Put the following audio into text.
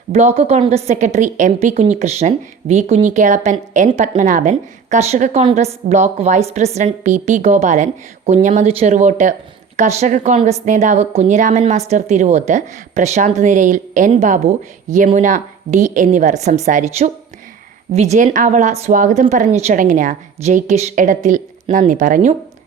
Block Congress secretary MP Kunhikrishnan, V Kunhikelappan, N Padmanabhan, കർഷക Congress block vice president PP Gopalan, Kunhammad Cheruvott, കർഷക കോൺഗ്രസ് നേതാവ് Kunhiraman master Thiruvothu, Prashant നിരയിൽ, N Babu, Yamuna D എന്നിവർ സംസാരിച്ചു. വിജയൻ ആവള സ്വാഗതം പറഞ്ഞ ചടങ്ങിന് ജയ്കിഷ് എടത്തിൽ നന്ദി പറഞ്ഞു.